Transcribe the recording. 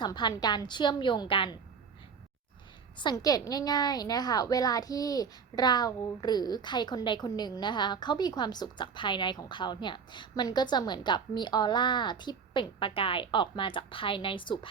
สัมพันธ์กันเชื่อมโยงกัน สังเกตง่ายๆนะคะ เวลาที่เราหรือใครคนใดคนหนึ่งนะคะเขามีความสุขจากภายในของเขาเนี่ย มันก็จะเหมือนกับมีออร่าที่เปล่งประกายออกมาจากภายในสู่